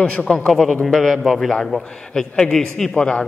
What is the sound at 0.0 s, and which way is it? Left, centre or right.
Speech, left.